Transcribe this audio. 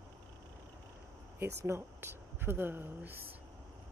It's not for those.